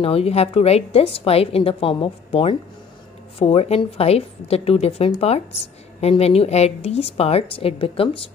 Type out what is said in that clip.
Now you have to write this 5 in the form of bond. 4 and 5, the two different parts, and when you add these parts it becomes